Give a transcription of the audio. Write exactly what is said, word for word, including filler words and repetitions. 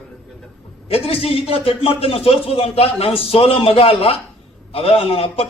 ಎದುರಿಸಿ ಈ ತರ ಥ್ರೆಟ್ ಮಾಡ್ತಾನೆ, ನಾನು ಸೋಲ್ಸ್ಬೋದು ಅಂತ. ನಾನು ಸೋಲೋ ಮಗ ಅಲ್ಲ. ಅವ ನನ್ನ ಅಪ್ಪ.